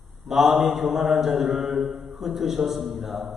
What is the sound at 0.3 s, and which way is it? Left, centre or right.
Speech, centre.